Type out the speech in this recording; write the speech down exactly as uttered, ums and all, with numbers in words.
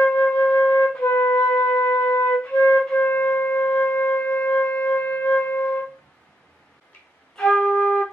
(no speech)